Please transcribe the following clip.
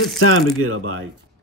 It's time to get a bite.